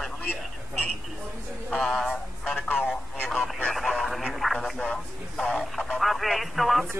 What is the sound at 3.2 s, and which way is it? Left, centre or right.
Speech, centre.